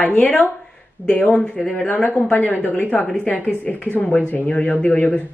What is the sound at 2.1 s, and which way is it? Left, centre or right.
Speech, left.